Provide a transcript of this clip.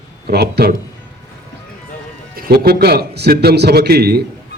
రాప్తాడు. ఒక్కొక్క సిద్ధం సభకి.